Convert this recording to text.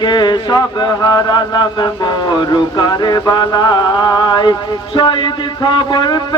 সব হারালাম মরু কারবালায়। শহীদ খবর।